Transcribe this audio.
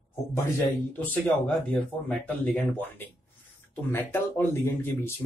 बढ़ जाएगी। तो उससे क्या होगा, therefore metal ligand bonding, तो मेटल और लिगेंड के बीच में।